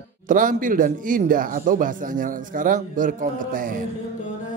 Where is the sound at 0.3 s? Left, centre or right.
Right.